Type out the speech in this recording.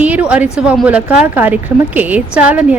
ನೀರು ಹರಿಸುವ ಮೂಲಕ ಕಾರ್ಯಕ್ರಮಕ್ಕೆ ಚಾಲನೆ.